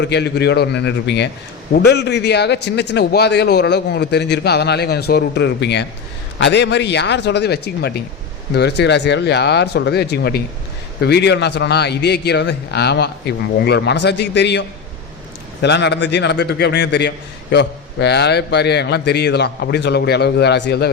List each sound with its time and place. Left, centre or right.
0.0 s a man's voice: left
15.6 s a man's voice: left